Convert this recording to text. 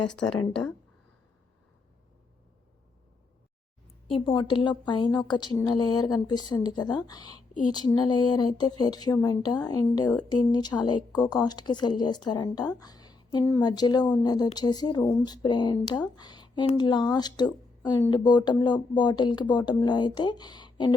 చేస్తారంట. ఈ బాటిల్లో పైన ఒక చిన్న లేయర్ కనిపిస్తుంది కదా, ఈ చిన్న లేయర్ అయితే పెర్ఫ్యూమ్ అంట. అండ్ దీన్ని చాలా ఎక్కువ కాస్ట్కి సెల్ చేస్తారంట. అండ్ మధ్యలో ఉన్నది వచ్చేసి రూమ్ స్ప్రే అంట. And last and బాటంలో బాటిల్కి బాటంలో అయితే అండ్.